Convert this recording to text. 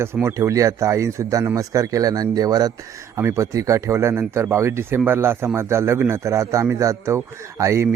समोर ठेवली. आता आईनसुद्धा नमस्कार केला आणि देवारात आम्ही पत्रिका ठेवल्यानंतर 22 डिसेंबरला असा माझा लग्न. तर आता आम्ही जातो आई.